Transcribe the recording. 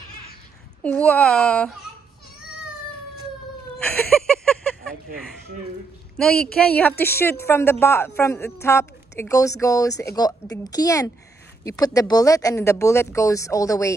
Whoa. I can't shoot. No, you can't. You have to shoot from the bottom, from the top. It goes, it go. Kian, you put the bullet and the bullet goes all the way.